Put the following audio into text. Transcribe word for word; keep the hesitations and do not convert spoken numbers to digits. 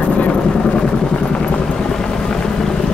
Too.